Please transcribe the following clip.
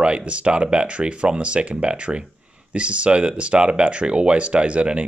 The starter battery from the second battery. This is so that the starter battery always stays at an